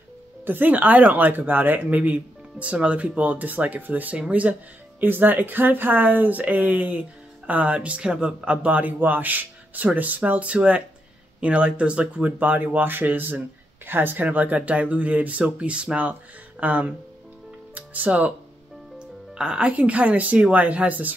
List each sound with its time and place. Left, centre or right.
0.5 s speech: right
5.0 s speech: right
14.2 s speech: right
18.9 s music: centre
19.7 s speech: right